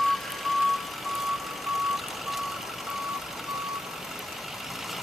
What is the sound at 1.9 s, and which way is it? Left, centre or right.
Reversing beeps, centre.